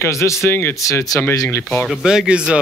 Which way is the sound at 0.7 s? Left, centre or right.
Left.